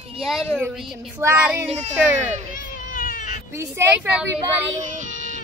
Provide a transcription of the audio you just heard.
Together we can flatten the curve. Be safe, everybody.